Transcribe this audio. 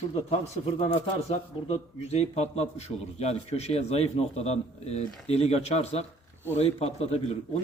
Şurada tam sıfırdan atarsak burada yüzeyi patlatmış oluruz. Yani köşeye zayıf noktadan delik açarsak orayı patlatabilir. Onun